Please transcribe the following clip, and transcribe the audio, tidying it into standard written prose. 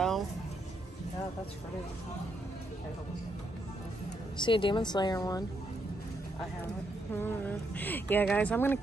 Yeah, that's pretty. See a Demon Slayer one. I have it. Yeah, guys, I'm gonna